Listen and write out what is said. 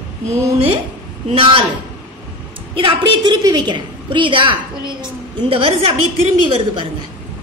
3 4. இதை அப்படியே திருப்பி வைக்கிறேன். புரியுதா? புரியுது. இந்த வரிசை அப்படியே திரும்பி வருது பாருங்க.